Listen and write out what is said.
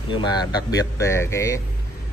Nhưng mà đặc biệt về cái